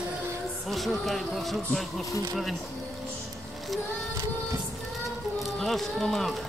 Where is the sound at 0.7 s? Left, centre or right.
Centre.